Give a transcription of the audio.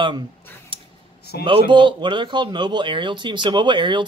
Mobile, what are they called? Mobile aerial team. So mobile aerial